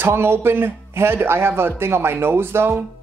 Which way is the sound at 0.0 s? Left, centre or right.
Right.